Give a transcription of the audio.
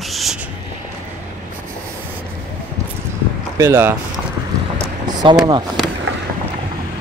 Belə. Salona.